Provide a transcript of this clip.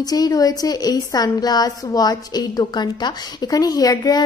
নিচেই রয়েছে এই সানগ্লাস, ওয়াচ এই দোকানটা। এখানে হেয়ার ড্রায়ার।